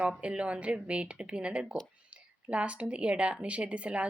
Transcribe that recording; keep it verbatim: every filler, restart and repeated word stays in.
ಎಲ್ಲೋ ಅಂದರೆ wait, green ಅಂದರೆ ಗೋ. Last ಒಂದು ಎಡ ನಿಷೇಧಿಸಲಾದ.